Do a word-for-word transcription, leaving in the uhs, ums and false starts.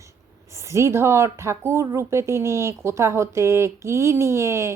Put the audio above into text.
শ্রীধর ঠাকুর রূপে তিনি কোথা হতে কি নিয়ে।